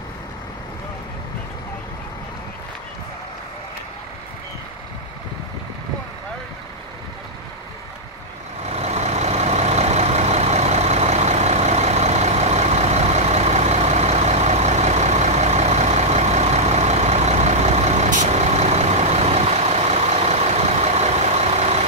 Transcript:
(no speech)